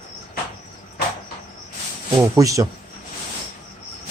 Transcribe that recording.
보이시죠?